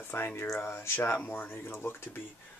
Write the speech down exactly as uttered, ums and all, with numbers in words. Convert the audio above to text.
Find your uh, shot more, and you're going to look to be.